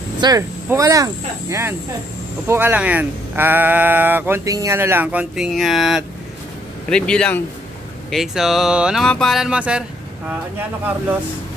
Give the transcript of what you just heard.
Sir, upo ka lang. Yan. Upo ka lang yan. Konting ano lang, konting review lang. Okay, so ano nga pangalan mo, sir? Anyano Carlos.